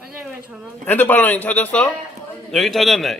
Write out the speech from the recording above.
Hand following 찾았어? 여기 찾았네.